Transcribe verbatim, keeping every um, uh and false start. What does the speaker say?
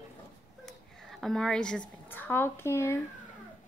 Amari's just been talking.